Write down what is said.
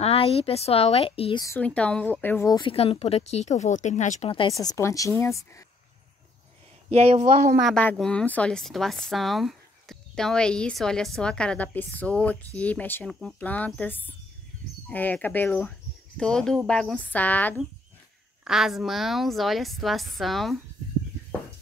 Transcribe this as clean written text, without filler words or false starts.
Aí, pessoal, é isso. Então, eu vou ficando por aqui, que eu vou terminar de plantar essas plantinhas. E aí, eu vou arrumar a bagunça, olha a situação. Então, é isso, olha só a cara da pessoa aqui, mexendo com plantas. É, cabelo todo bagunçado. As mãos, olha a situação.